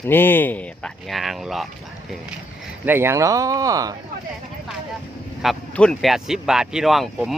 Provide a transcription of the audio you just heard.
นี่ปะยางเลาะปะที่นี่ ได้หยังเนาะ ครับทุน 80 บาทพี่น้องผม